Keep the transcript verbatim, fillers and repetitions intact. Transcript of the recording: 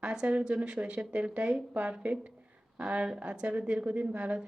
আচারের জন্য সরিষার তেলটাই পারফেক্ট, আর আচারও দীর্ঘদিন ভালো।